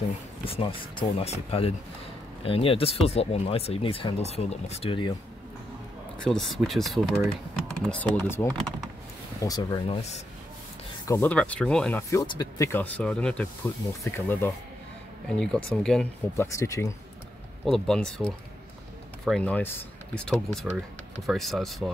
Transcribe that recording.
It's nice, it's all nicely padded. And yeah, this feels a lot more nicer. Even these handles feel a lot more sturdier. See, all the switches feel very more solid as well. Also very nice. Got leather wrap steering wheel, and I feel it's a bit thicker, so I don't know if they put more thicker leather. And you got some, again, more black stitching. All the buttons feel very nice. These toggles feel very satisfying.